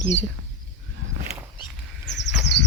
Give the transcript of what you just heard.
ગઈ છે.